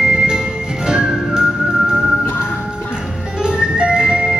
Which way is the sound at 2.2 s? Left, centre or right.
Left.